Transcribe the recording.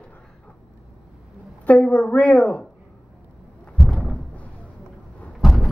They were real.